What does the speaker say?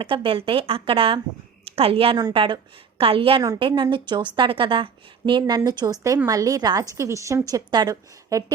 వెళ్తే అక్కడ కళ్యాణ్ ఉంటాడు. కళ్యాణ్ ఉంటే నన్ను చూస్తాడు కదా, నన్ను చూస్తే మళ్ళీ రాజ్కి విషయం చెప్తాడు. ఎట్టి.